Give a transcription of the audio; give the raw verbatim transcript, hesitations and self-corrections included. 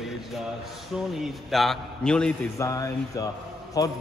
With uh, Sony, the newly designed uh,